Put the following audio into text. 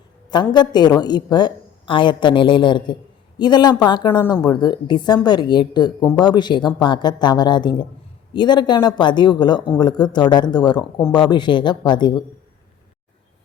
தங்கத்தேரும் இப்போ ஆயத்த நிலையில் இருக்குது. இதெல்லாம் பார்க்கணுன்னும் பொழுது டிசம்பர் 8 கும்பாபிஷேகம் பார்க்க தவறாதீங்க. இதற்கான பதிவுகளும் உங்களுக்கு தொடர்ந்து வரும். கும்பாபிஷேக பதிவு.